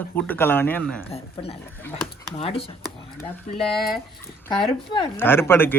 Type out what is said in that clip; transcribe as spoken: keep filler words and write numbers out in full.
கூட்டு கலவாணியா என்ன? கருப்பு நல்ல மாடி வாடா பிள்ளை, கருப்பா. கருப்படுக்கு.